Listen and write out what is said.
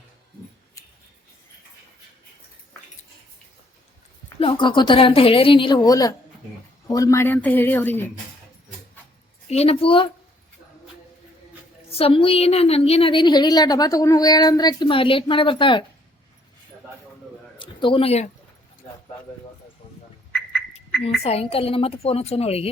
Lock ಹಾಕೋತಾರ ಅಂತ ಹೇಳಿರಿ. ನೀಲ್ಲ hole hole ಮಾಡಿ ಅಂತ ಹೇಳಿ ಅವರಿಗೆ. ಏನಪ್ಪು ಸಮ್ಮು, ಏನ ನನ್ಗೇನು ಅದೇನು ಹೇಳಿಲ್ಲ. ಡಬ್ಬಾ ತೊಗೊಂಡು ಹೋಗ್ಯಾಳ ಅಂದ್ರೆ ಆಕಿ ಲೇಟ್ ಮಾಡೇ ಬರ್ತಾಳೆ. ತೊಗೊಂಡು ಹೋಗ್ಯಾಳ. ಸಾಯಂಕಾಲನ ಮತ್ತೆ ಫೋನ್ ಹಚ್ಚೋಣ ಅವಳಿಗೆ.